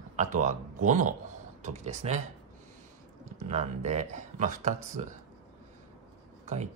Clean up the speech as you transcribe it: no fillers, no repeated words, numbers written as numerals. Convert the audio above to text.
あとは5の時ですね。なんで、まあ、2つ書い